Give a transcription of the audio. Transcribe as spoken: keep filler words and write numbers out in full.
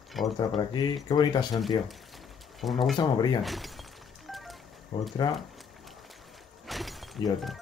Otra por aquí. Qué bonitas son, tío. Como me gusta cómo brillan. Otra. Y otra.